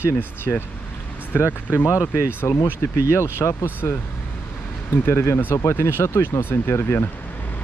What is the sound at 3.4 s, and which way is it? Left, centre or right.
Speech, left.